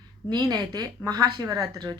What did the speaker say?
నేనైతే మహాశివరాత్రి రోజు.